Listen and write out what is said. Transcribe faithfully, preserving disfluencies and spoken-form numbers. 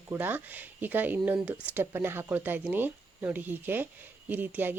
ಕೂಡ. ಈಗ ಇನ್ನೊಂದು ಸ್ಟೆಪ್ಪನ್ನು ಹಾಕೊಳ್ತಾ ಇದ್ದೀನಿ ನೋಡಿ, ಹೀಗೆ ಈ ರೀತಿಯಾಗಿ.